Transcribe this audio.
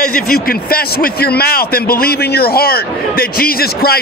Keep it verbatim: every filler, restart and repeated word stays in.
If you confess with your mouth and believe in your heart that Jesus Christ